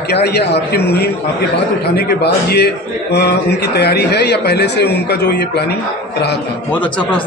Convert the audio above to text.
क्या ये आपकी मुहिम, आपकी बात उठाने के बाद ये उनकी तैयारी है या पहले से उनका जो ये प्लानिंग रहा था? बहुत अच्छा।